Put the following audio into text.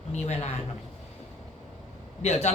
มีเวลาหน่อย เดี๋ยวจะ